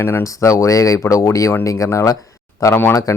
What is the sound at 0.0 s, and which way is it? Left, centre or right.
Speech, left.